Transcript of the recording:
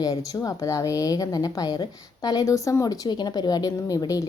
വിചാരിച്ചു. അപ്പോൾ അതാ വേഗം തന്നെ പയർ തലേ ദിവസം ഒടിച്ചു വെക്കുന്ന പരിപാടിയൊന്നും ഇവിടെ ഇല്ല.